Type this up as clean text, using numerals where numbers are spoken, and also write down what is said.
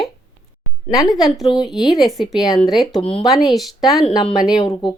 ನನಗಂತೂ ಈ ರೆಸಿಪಿ ಅಂದರೆ ತುಂಬಾ ಇಷ್ಟ, ನಮ್ಮ ಮನೆಯವ್ರಿಗೂ.